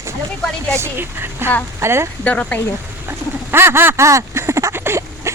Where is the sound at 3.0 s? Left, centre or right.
Right.